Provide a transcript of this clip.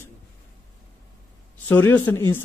Soruyorsun insan.